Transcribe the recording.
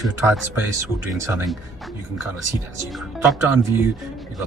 To a tight space or doing something, you can kind of see that. So you've got a top-down view, you've got